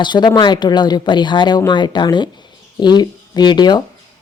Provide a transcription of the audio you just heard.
ശാശ്വതമായിട്ടുള്ള ഒരു പരിഹാരവുമായിട്ടാണ് ഈ വീഡിയോ.